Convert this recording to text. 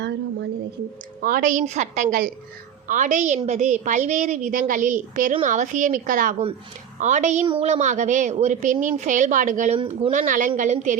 ரஹ்மானிர்ரஹீம். ஆடையின் சட்டங்கள். ஆடை என்பது பல்வேறு விதங்களில் பெரும் அவசியமிக்கதாகும். ஆடையின் மூலமாகவே ஒரு பெண்ணின் செயல்பாடுகளும் குணநலன்களும்.